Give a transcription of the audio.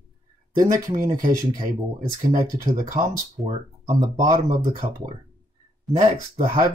Then the communication cable is connected to the comms port on the bottom of the coupler. Next, the high